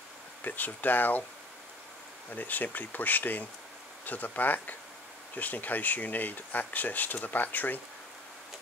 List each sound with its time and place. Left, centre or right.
0.4 s speech: left
2.3 s speech: left